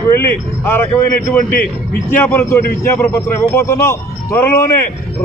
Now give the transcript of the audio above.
వెళ్ళి ఆ రకమైనటువంటి విజ్ఞాపనతోటి విజ్ఞాపన పత్రం ఇవ్వబోతున్నాం. త్వరలోనే.